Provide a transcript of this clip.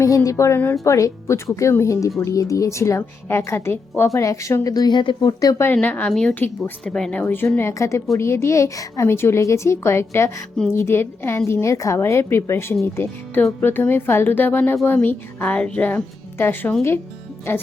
মেহেন্দি পরানোর পরে পুচকুকেও মেহেন্দি পরিয়ে দিয়েছিলাম এক হাতে। ও আবার একসঙ্গে দুই হাতে পরতেও পারে না, আমিও ঠিক বসতে পারি না, ওই জন্য এক হাতে পরিয়ে দিয়ে আমি চলে গেছি কয়েকটা ঈদের দিনের খাবারের প্রিপারেশন নিতে। তো প্রথমে ফালুদা বানাবো আমি, আর তার সঙ্গে।